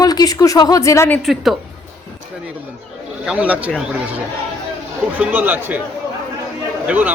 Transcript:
কিস্কু সহ জেলা নেতৃত্ব। নিয়ে করলেন, কেমন লাগছে এখানে পরিবেশ? খুব সুন্দর লাগছে। দেখুন।